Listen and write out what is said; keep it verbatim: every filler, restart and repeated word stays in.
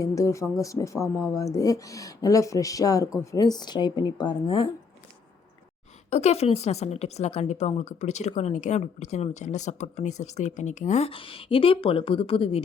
எந்த ஒரு ஃபங்கஸுமே ஃபார்ம் ஆகாது. நல்லா ஃப்ரெஷ்ஷாக இருக்கும் ஃப்ரெண்ட்ஸ். ட்ரை பண்ணி பாருங்கள். ஓகே ஃப்ரெண்ட்ஸ், நான் சொன்ன டிப்ஸ்லாம் கண்டிப்பாக உங்களுக்கு பிடிச்சிருக்கும்னு நினைக்கிறேன். அப்படி பிடிச்ச நம்ம சேனலை சப்போர்ட் பண்ணி சப்ஸ்கிரைப் பண்ணிக்கோங்க. இதே போல் புது புது வீடியோ.